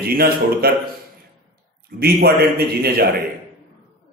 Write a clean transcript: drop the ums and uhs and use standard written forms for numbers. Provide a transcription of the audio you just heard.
जीना छोड़कर B quadrant में जीने जा रहे हैं।